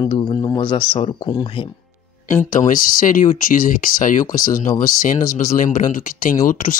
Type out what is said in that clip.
No Mosassauro com um remo. Então, esse seria o teaser que saiu com essas novas cenas, mas lembrando que tem outros